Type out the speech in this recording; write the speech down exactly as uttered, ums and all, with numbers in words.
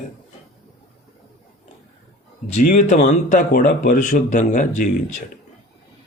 జీవితం అంతా కూడా పరిశుద్ధంగా జీవించాడు.